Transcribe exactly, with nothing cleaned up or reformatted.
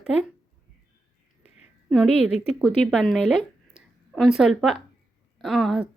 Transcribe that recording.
ನೋಡಿ, ಈ ರೀತಿ ಕುದಿ ಬಂದಮೇಲೆ ಒಂದು ಸ್ವಲ್ಪ.